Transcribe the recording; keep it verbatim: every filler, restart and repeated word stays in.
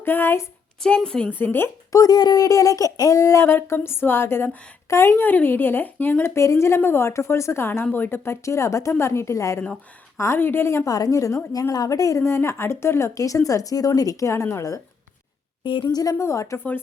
Guys, gents വിങ്സിന്റെ പുതിയൊരു വീഡിയോയിലേക്ക് എല്ലാവർക്കും സ്വാഗതം. കഴിഞ്ഞ ഒരു വീഡിയോയിൽ ഞങ്ങൾ പെരിഞ്ചിലമ്പ് വാട്ടർഫോൾസ് കാണാൻ പോയിട്ട് പറ്റിയൊരു അബദ്ധം പറഞ്ഞിട്ടില്ലായിരുന്നോ? ആ വീഡിയോയിൽ ഞാൻ പറഞ്ഞിരുന്നു, ഞങ്ങൾ അവിടെ ഇരുന്ന് തന്നെ അടുത്തൊരു ലൊക്കേഷൻ സെർച്ച് ചെയ്തുകൊണ്ടിരിക്കുകയാണെന്നുള്ളത്. പെരിഞ്ചിലമ്പ് വാട്ടർഫോൾസ്.